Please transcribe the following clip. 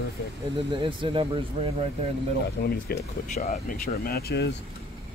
Perfect. And then the incident number is ran right there in the middle. Gotcha. Let me just get a quick shot, make sure it matches.